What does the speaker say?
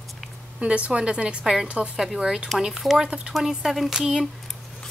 And this one doesn't expire until February 24th of 2017.